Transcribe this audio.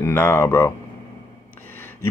Nah, bro. You